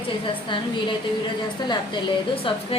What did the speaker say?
చేసేస్తాను. వీలైతే వీడియో చేస్తా, లేకపోతే లేదు. సబ్స్క్రైబ్.